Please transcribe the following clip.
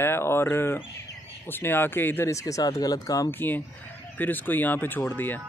और उसने आके इधर इसके साथ गलत काम किए, फिर इसको यहाँ पे छोड़ दिया।